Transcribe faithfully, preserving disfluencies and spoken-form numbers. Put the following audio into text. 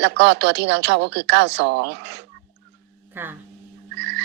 แล้วก็ตัวที่น้องชอบก็คือเก้าสอง ค่ะ